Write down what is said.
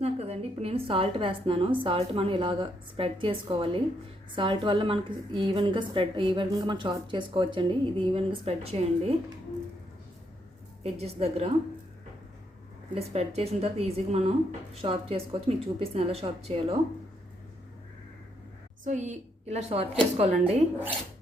కదండి, ఇప్పుడు నేను సాల్ట్ వేస్తున్నాను. సాల్ట్ మనం ఇలాగ స్ప్రెడ్ చేసుకోవాలి. సాల్ట్ వల్ల మనకి ఈవెన్గా మనం షార్ప్ చేసుకోవచ్చండి. ఇది ఈవెన్గా స్ప్రెడ్ చేయండి ఎడ్జెస్ దగ్గర. ఇలా స్ప్రెడ్ చేసిన తర్వాత ఈజీగా మనం షార్ప్ చేసుకోవచ్చు. మీకు చూపిస్తాను ఎలా షార్ప్ చేయాలో. సో ఇలా షార్ప్ చేసుకోవాలండి.